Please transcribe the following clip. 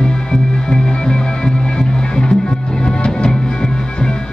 (no speech)